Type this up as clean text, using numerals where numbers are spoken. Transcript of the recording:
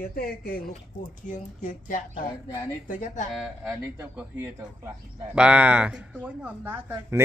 ទេគេលុកខ្ពស់ជាងជាចាក់តា អានេះ ទៅយ៉ាត់ អានេះទៅក៏ហៀទៅខ្លះដែរ។ បាទ តិចតួចធម្មតាតែ។